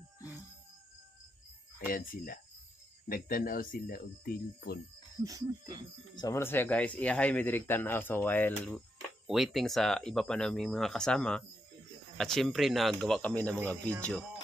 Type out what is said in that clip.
Ayan sila. Nagtanaw sila og telepon. So mo na siya guys, iyahay may direct tanaw so while waiting sa iba pa naming mga kasama. At syempre nagawa kami ng mga video.